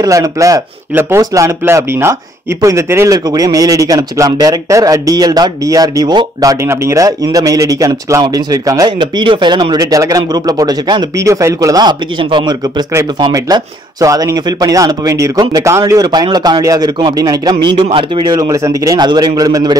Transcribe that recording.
அனுப்பல இல்ல போஸ்ட்ல அனுப்பல அப்படின்னா இப்போ இந்த திரையில இருக்கக்கூடிய மெயில் ஐடிக்கு அனுப்பிச்சுக்கலாம். director@dl.drdo.in அப்படிங்கிற இந்த மெயில் ஐடிக்கு அனுப்பிச்சுக்கலாம் அப்படின்னு சொல்லியிருக்காங்க. இந்த பிடிஎஃப் ஃபைல நம்மளுடைய டெலிகிராம் குரூப்ல போட்டு வச்சிருக்கேன். அந்த பிடிஎஃப் ஃபைலுக்குள்ள தான் அப்ளிகேஷன் ஃபார்ம் இருக்கு பிரிஸ்கிரைப்டு ஃபார்மேட்ல. ஸோ அதை நீங்க ஃபில் பண்ணி தான் அனுப்ப வேண்டியிருக்கும். இந்த காணொலி ஒரு பயனுள்ள காணொலியாக இருக்கும் அப்படின்னு நினைக்கிறேன். மீண்டும் அடுத்த வீடியோவில் உங்களை சந்திக்கிறேன். அதுவரை உங்களிடமிருந்து.